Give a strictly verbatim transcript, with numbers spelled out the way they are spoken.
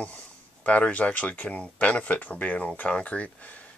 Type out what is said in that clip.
Batteries actually can benefit from being on concrete.